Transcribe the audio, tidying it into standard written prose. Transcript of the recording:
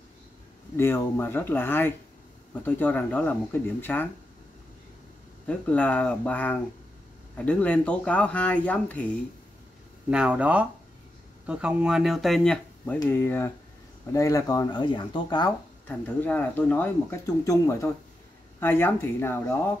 Điều mà rất là hay mà tôi cho rằng đó là một cái điểm sáng, tức là bà Hằng đứng lên tố cáo hai giám thị nào đó, tôi không nêu tên nha, bởi vì ở đây là còn ở dạng tố cáo, thành thử ra là tôi nói một cách chung chung vậy thôi. Hai giám thị nào đó.